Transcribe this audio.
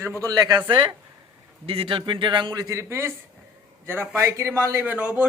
মতন লেখা আছে, ডিজিটাল প্রিন্টের রাঙ্গুলি থ্রি পিস। যারা পাইকারি মাল নেবেন অবশ্যই।